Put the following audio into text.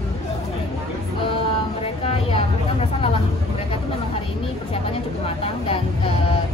Mereka merasa lawan mereka itu memang hari ini persiapannya cukup matang dan.